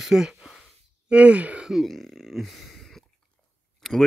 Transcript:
Вы.